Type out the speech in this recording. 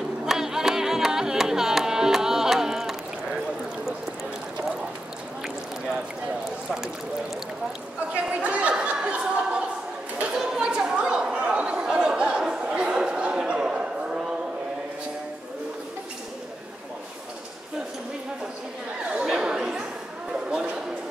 Okay, we do. Let's all point to Earl. Earl and come on, memories. Wonderful.